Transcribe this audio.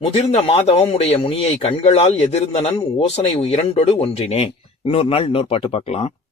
முதிர்ந்த மாதவமுடைய முனியை கண்களால் எதிர்ந்தனன் ஓசனை இரண்டொடு ஒன்றினே. இன்னொரு நாள் இன்னொரு பாட்டு பார்க்கலாம்.